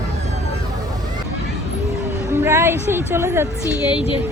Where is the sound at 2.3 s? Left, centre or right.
Centre.